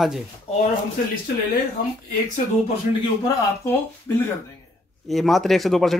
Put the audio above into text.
हाँ जी। और हमसे लिस्ट ले ले, हम 1 से 2% के ऊपर आपको बिल कर देंगे। ये मात्र 1 से 2%।